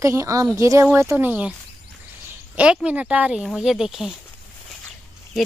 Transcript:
कहीं आम गिरे हुए तो नहीं है। एक मिनट आ रही हूँ। ये देखें, ये।